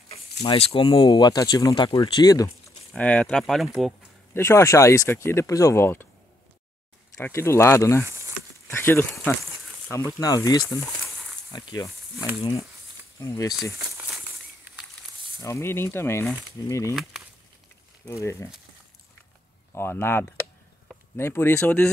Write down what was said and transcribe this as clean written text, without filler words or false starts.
Mas como o atrativo não tá curtido, atrapalha um pouco. Deixa eu achar a isca aqui e depois eu volto. Tá aqui do lado, né? Tá aqui do lado. Tá muito na vista, né? Aqui, ó. Mais uma. Vamos ver se... É o mirim também, né? De mirim. Deixa eu ver, gente. Ó, nada. Nem por isso eu vou desistir.